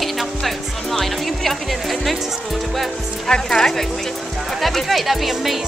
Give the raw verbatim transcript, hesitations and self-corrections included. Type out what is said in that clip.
Get enough votes online. You can put it up in a, a notice board at work or something. Okay. That'd be great. That'd be amazing.